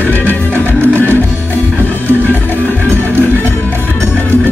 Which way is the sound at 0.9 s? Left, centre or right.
Right.